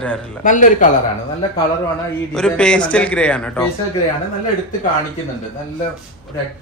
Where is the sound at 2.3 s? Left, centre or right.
Centre.